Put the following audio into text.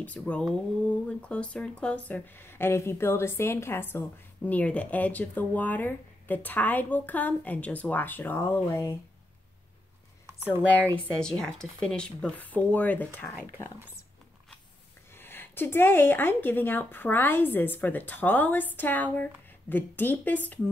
Keeps rolling closer and closer. And if you build a sandcastle near the edge of the water, the tide will come and just wash it all away. So Larry says you have to finish before the tide comes. Today, I'm giving out prizes for the tallest tower, the deepest